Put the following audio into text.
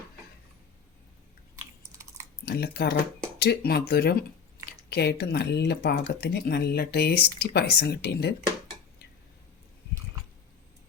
നല്ല കറക്റ്റ് മധുരം ഒക്കെ ആയിട്ട് നല്ല പാകത്തിന് നല്ല ടേസ്റ്റി പായസം കിട്ടിയിട്ടുണ്ട്.